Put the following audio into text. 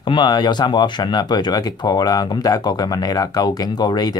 咁啊有三個 option 啦，不如逐一擊破啦。咁第一個佢問你啦，究竟個 radius